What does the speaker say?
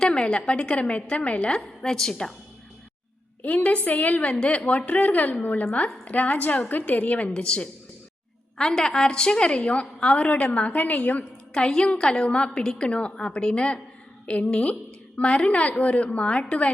மேலே, படுக்கிற மெத்த மேலே வச்சிட்டான். இந்த செயல் ஒற்றர்கள் மூலமாக ராஜாவுக்கு தெரிய வந்துச்சு. அந்த அர்ச்சகரையும் அவரோட மகனையும் கையும் களவுமாக பிடிக்கணும் அப்படின்னு எண்ணி மறுநாள் ஒரு மாட்டு